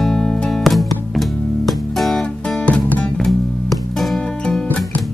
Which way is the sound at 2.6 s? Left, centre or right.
Centre.